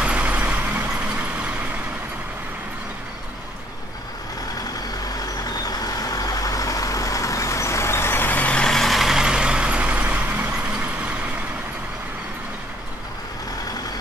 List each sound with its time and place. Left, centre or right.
0.0 s vehicle: centre
5.4 s vehicle: left; by 10.5 s centre